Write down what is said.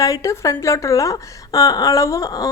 ആയിട്ട് ഫ്രണ്ടിലോട്ടുള്ള അളവ്.